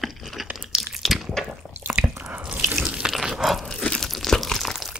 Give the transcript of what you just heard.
(no speech)